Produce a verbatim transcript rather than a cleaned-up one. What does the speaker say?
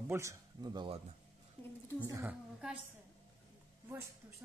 Больше? Ну да ладно. Потому что кажется больше, потому что.